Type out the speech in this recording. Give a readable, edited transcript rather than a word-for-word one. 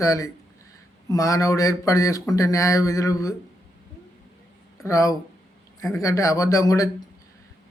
మానవుడు ఏర్పాటు చేసుకుంటే న్యాయ విధులు రావు. ఎందుకంటే అబద్ధం కూడా.